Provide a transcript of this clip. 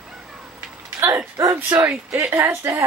I'm sorry, it has to happen.